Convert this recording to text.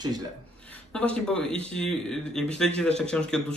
Czy źle? No właśnie, bo jeśli jakby śledzicie też te książki od